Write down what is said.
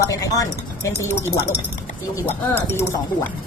เป็นไอออน เป็น Cu กี่บวกลูก Cu กี่บวกเออ Cu 2บวก